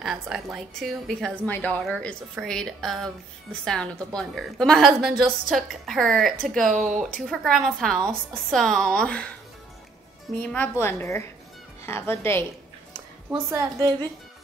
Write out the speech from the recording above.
as I'd like to because my daughter is afraid of the sound of the blender. But my husband just took her to go to her grandma's house, so me and my blender have a date. What's that, baby?